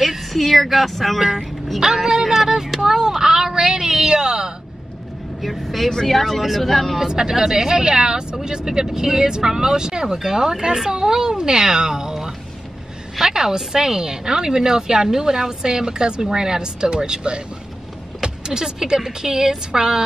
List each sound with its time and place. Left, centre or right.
0.3 s speech: centre
2.0 s a sound: centre
5.6 s speech: centre
7.0 s a woman's voice: right